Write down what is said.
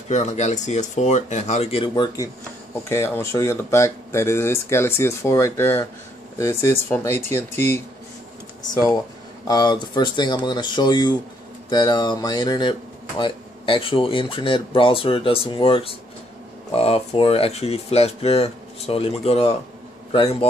Player on the Galaxy S4 and how to get it working. Okay, I'm gonna show you on the back that it is Galaxy S4 right there. This is from AT&T. So the first thing I'm gonna show you that my actual internet browser doesn't work for actually Flash Player. So let me go to Dragon Ball.